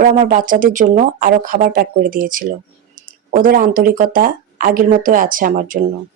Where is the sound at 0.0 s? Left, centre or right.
Right.